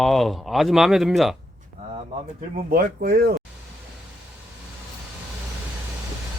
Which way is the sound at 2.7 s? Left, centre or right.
Right.